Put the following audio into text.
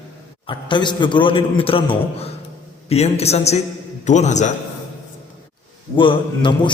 28 February मित्रांनो, PM किसानचे 2000 व नमो.